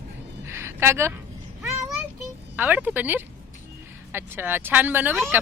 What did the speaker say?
का ग, आवडते पनीर? अच्छा, छान बनव बरं का.